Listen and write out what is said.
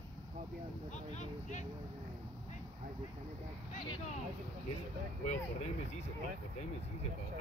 Help you out so far with the and as the center back. Yes. Well, for them it's easy. For them it's easy, but.